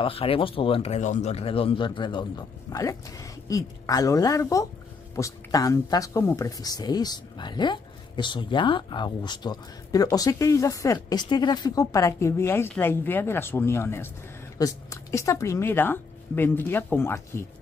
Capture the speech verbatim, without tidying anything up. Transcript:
Trabajaremos todo en redondo, en redondo, en redondo, ¿vale? Y a lo largo, pues tantas como preciséis, ¿vale? Eso ya a gusto. Pero os he querido hacer este gráfico para que veáis la idea de las uniones. Entonces, esta primera vendría como aquí.